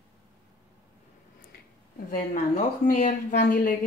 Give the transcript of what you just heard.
Wenn man noch mehr Vanille